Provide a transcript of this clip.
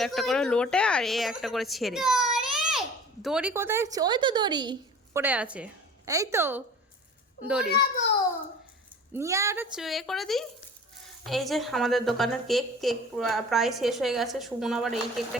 একটা করে লোটে আর এ একটা করে ছেড়ে। দড়ি কোথায়? ওই তো দড়ি পড়ে আছে, এই তো দড়ি নিয়ে একটা এ করে দিই। এই যে আমাদের দোকানের কেক প্রায় শেষ হয়ে গেছে। সুমন আবার এই কেকটা।